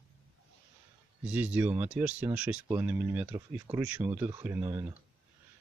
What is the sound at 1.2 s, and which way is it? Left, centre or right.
Speech, centre.